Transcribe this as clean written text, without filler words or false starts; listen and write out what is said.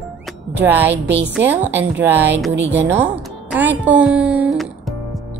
Dried basil and dried oregano. Kahit pong